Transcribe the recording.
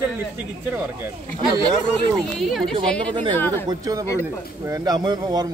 Lipstick ഇച്ചിരി കുറയ്ക്കായിരുന്നു. അല്ല, വേറൊരു കുട്ടി വന്നപ്പോ തന്നെ ഒരു കൊച്ചു വന്ന് പറഞ്ഞു, എന്റെ അമ്മ ഓർമ്മ.